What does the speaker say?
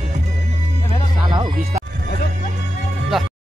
साला हौ बिस्तारै। ल।